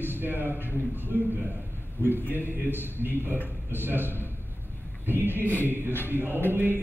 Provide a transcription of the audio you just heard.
Staff to include that within its NEPA assessment. PG&E is the only